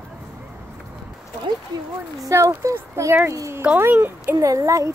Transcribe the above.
So we are going in the light.